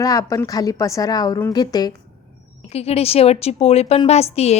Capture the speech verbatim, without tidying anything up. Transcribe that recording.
आपण खाली पसारा आवरून घेते. एकीकडे शेवटची पोळी पण भाजतीये.